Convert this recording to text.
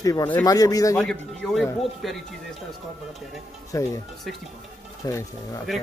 60 پاؤنڈ۔ یہ ماریا بی دا جی؟ ماریا بی دی، اور یہ بہت پیاری چیز ہے، اس کا اسکارف بڑا پیارا ہے۔ صحیح ہے۔ 60 پاؤنڈ۔ صحیح، صحیح۔ اگر۔